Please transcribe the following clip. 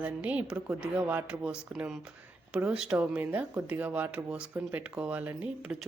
ఇప్పుడు కొద్దిగా వాటర్ పోసుకున్నాం. ఇప్పుడు స్టవ్ మీద కొద్దిగా వాటర్ పోసుకొని పెట్టుకోవాలండి. ఇప్పుడు.